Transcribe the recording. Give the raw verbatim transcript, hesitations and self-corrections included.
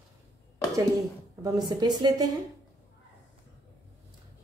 चलिए अब हम इसे पीस लेते हैं।